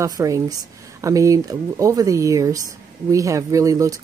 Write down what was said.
Sufferings. I mean, over the years, we have really looked